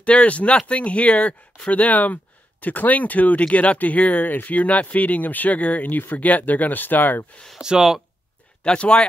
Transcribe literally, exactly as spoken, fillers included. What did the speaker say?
There's nothing here for them to cling to to get up to here. If you're not feeding them sugar and you forget, they're gonna starve. So that's why.